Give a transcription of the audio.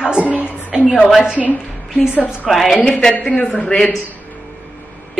Housemates and you're watching, please subscribe. And if that thing is red,